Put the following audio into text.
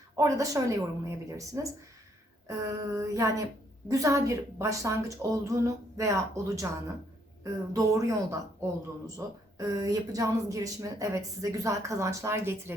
Orada da şöyle yorumlayabilirsiniz. Yani güzel bir başlangıç olduğunu veya olacağını, doğru yolda olduğunuzu, yapacağınız girişimin evet size güzel kazançlar getirebileceğini.